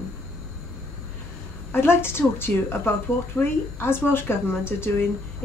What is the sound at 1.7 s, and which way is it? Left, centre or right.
Speech, left.